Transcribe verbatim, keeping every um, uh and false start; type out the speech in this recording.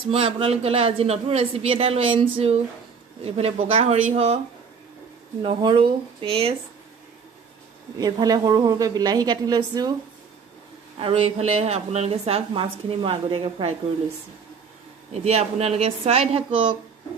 মই আপোনালোকলৈ আজি নতুন ৰেচিপি এটা লৈ আনিছোঁ। এইফালে বগা সৰিয়হ, নহৰু পেষ্ট, এইফালে সৰু সৰুকৈ বিলাহী কাটি লৈছোঁ আৰু এইফালে আপোনালোকে চাওক, মাছখিনি মই আগতীয়াকৈ ফ্ৰাই কৰি লৈছোঁ। এতিয়া আপোনালোকে চাই থাকক।